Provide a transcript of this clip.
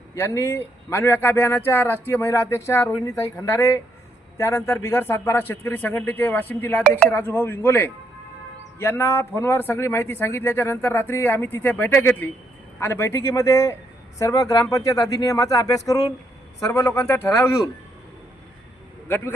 यांनी मानवी हक्क अभियानाच्या राष्ट्रीय महिला अध्यक्षा रोहिणीताई खंडारे, त्यानंतर बिगर सातबारा शेतकरी संघटनेचे वाशिम जिल्हाध्यक्ष राजूभाऊ इंगोले यांना फोनवर सगळी माहिती सांगितल्याच्या नंतर रात्री आम्ही तिथे बैठक घेतली आणि बैठकीमध्ये सर्व ग्रामपंचायत अधिनियमाचा अभ्यास करून सर्व लोकांचा ठराव घेऊन गटविकास.